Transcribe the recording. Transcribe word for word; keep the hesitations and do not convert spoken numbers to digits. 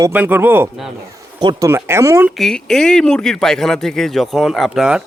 Movement করবো? করতো না। এমনকি এই মুরগির পায়খানা থেকে যখন আপনার।